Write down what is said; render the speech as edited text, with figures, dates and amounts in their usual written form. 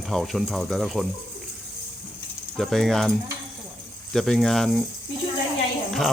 เผ่าชนเผ่าแต่ละคน จะไปงาน มีชุดแรงใหญ่ ข้าม